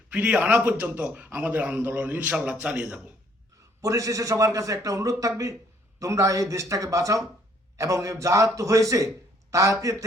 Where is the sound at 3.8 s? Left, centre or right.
Right.